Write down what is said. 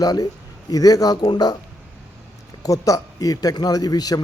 ఇదే కాకుండా కొత్త ఈ టెక్నాలజీ విషయం.